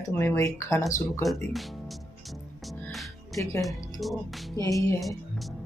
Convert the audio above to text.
तो मैं वही खाना शुरू कर दी। ठीक है, तो यही है।